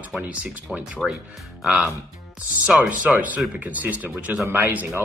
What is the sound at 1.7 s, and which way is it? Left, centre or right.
Speech, right.